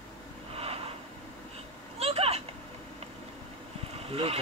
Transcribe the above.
Luca! Luca.